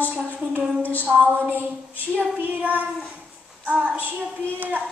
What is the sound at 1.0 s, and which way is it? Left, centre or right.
A woman's voice, right.